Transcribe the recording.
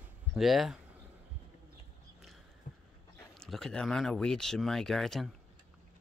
Yeah. Look at the amount of weeds in my garden.